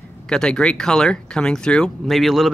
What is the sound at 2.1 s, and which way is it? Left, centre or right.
Speech, centre.